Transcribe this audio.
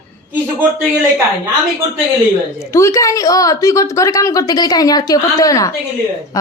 কিছু করতে গেলে কাহিনী, আমি করতে গেলেই হয়ে যায়। তুই কাহিনী, ও তুই ঘরে কাম করতে গেলে কাহিনী, আর কেউ করতে হয় না। করতে গেলেই হয়ে যায়।